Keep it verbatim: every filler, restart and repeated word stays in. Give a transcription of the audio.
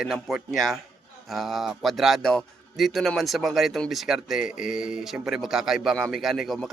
Ng port niya, ah, kwadrado. Dito naman sa mga ganitong diskarte, eh, siyempre magkakaiba nga mekaniko.